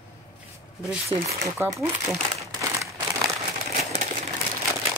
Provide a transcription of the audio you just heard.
Брюссельскую капусту.